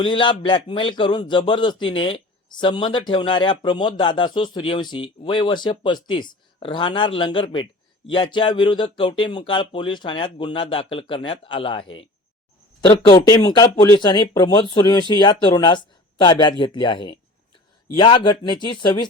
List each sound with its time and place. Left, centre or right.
0.0 s a man's voice: centre